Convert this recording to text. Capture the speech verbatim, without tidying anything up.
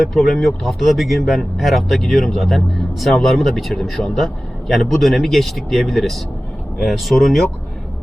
Bir problem yoktu. Haftada bir gün ben her hafta gidiyorum zaten. Sınavlarımı da bitirdim şu anda. Yani bu dönemi geçtik diyebiliriz. Ee, sorun yok.